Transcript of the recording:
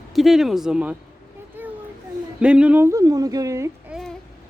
Gidelim o zaman. Gidelim o zaman. Memnun oldun mu onu görerek? Evet.